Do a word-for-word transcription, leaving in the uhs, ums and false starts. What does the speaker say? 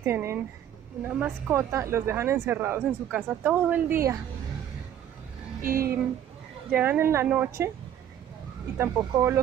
Tienen una mascota, los dejan encerrados en su casa todo el día y llegan en la noche y tampoco los